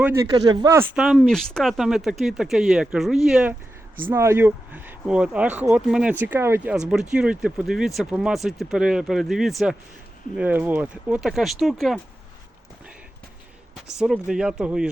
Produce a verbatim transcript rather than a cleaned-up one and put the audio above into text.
Сьогодні каже, вас там між скатами таке таке є. Кажу, є, знаю. От, ах, от мене цікавить, а збортіруйте, подивіться, помацайте, пере- передивіться. Е, от. От така штука сорок дев'ятого.